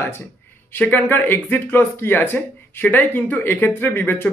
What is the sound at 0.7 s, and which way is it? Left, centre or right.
Speech, left.